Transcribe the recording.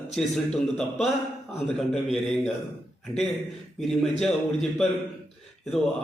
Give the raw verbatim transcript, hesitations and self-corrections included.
చేసినట్టుంది తప్ప అంతకంటే వేరేం కాదు. అంటే మీరు ఈ మధ్య ఒకటి చెప్పారు, ఏదో.